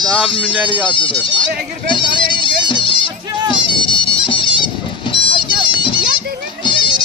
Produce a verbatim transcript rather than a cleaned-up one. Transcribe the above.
Abimin eli yazılı. Araya gir Ferdi, araya gir Ferdi. Açın. Ya deli misin?